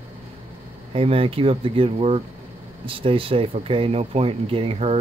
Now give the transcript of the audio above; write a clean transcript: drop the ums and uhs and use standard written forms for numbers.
Hey man, keep up the good work. Stay safe, okay? No point in getting hurt.